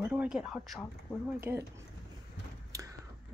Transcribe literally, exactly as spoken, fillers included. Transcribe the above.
Where do I get hot chocolate? Where do I get?